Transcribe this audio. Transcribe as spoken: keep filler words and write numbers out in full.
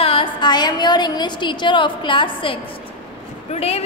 Class, I am your English teacher of class sixth. Today.